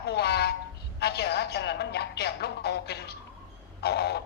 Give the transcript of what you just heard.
ผู้ว่าอาเจ้าอาจารย์มันหยับแก้มลงเอาเป็น เอา